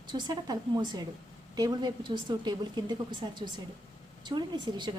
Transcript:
చూశాక తలుపు మూసాడు. టేబుల్ వైపు చూస్తూ టేబుల్ కిందకు ఒకసారి చూశాడు. చూడండి శిరీష.